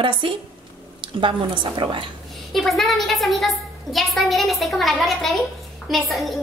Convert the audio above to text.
Ahora sí, vámonos a probar. Y pues nada, amigas y amigos, ya estoy, miren, estoy como la Gloria Trevi.